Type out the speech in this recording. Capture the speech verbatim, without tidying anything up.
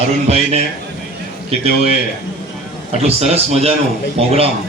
અરુણભાઈને કે તેઓએ આટલું સરસ મજાનું પ્રોગ્રામ.